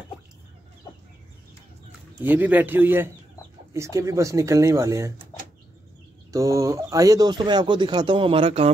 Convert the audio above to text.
ये भी बैठी हुई है, इसके भी बस निकलने ही वाले हैं। तो आइए दोस्तों, मैं आपको दिखाता हूँ हमारा काम।